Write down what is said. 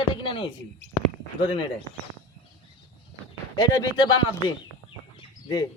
কিনে নিয়েছি। ধরেন এটা, এটার ভিতরে বাম হাত দে দে।